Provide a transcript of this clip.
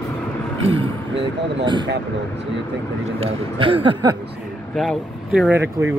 I mean, they call them all the capital, so you'd think that even down to 10. That theoretically.